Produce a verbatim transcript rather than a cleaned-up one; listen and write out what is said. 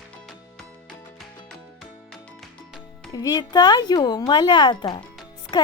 Вітаю, малята!